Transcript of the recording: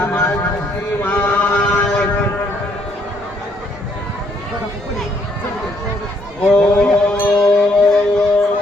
शिवाय. ओम.